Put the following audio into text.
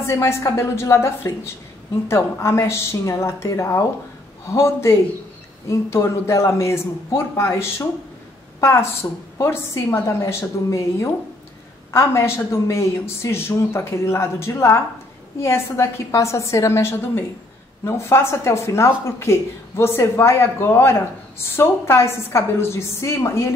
Fazer mais cabelo de lá da frente. Então, a mechinha lateral, rodei em torno dela mesmo por baixo, passo por cima da mecha do meio, a mecha do meio se junta àquele lado de lá e essa daqui passa a ser a mecha do meio. Não faça até o final, porque você vai agora soltar esses cabelos de cima e ele